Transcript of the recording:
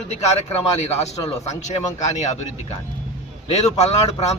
కార్యక్రమాలు ఈ రాష్ట్రంలో సంక్షేమం కానీ అభివృద్ధి కానీ లేదు. పల్నాడు ప్రాంతం.